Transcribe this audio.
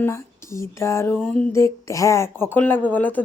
না, কি দারুণ দেখতে। হ্যাঁ, কখন লাগবে বলো তো?